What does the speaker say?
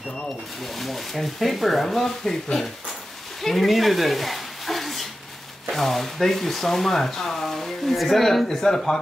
And paper. I love paper. We needed it. Oh, thank you so much. Oh, Is that a pocket?